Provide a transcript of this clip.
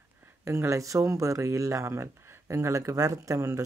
எங்களை சோம்பேறி இல்லாமல், எங்களுக்கு வருத்தம் என்று.